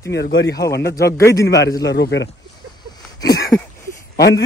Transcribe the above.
तिमीहरू गरी खाऊ भनेर जग्गै दिनुभएको रहेछ ल रोपेर। होइन।